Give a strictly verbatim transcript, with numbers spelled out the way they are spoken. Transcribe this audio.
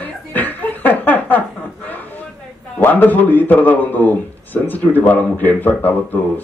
Wonderful. ಈ ತರದ ಒಂದು ಸೆನ್ಸಿಟಿವಿಟಿ ಬಹಳ ಮುಖ್ಯ. ಇನ್ಫ್ಯಾಕ್ಟ್ ಅವತ್ತು.